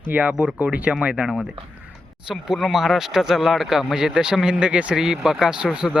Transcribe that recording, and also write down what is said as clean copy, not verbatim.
या बोरकवडीच्या मैदानामध्ये. संपूर्ण महाराष्ट्राचा लाडका म्हणजे दशम हिंद केसरी बकासूर सुद्धा.